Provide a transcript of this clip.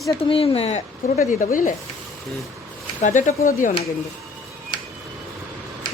তুমি পুরোটা দিয়ে দাও, বুঝলে? গাজরটা পুরো দিও না কিন্তু।